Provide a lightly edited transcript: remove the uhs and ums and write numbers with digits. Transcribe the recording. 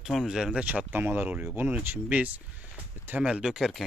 Beton üzerinde çatlamalar oluyor. Bunun için biz temel dökerken